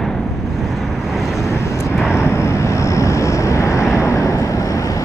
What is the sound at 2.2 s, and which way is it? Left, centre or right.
Vehicle, left.